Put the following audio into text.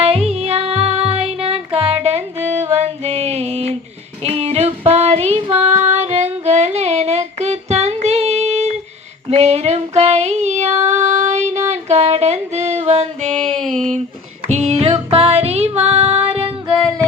கையாய் நான் கடந்து வந்தேன், இரு பரிவாரங்கள் எனக்கு தந்தீர். வெறும் கையாய் நான் கடந்து வந்தேன், இரு பரிவாரங்கள்.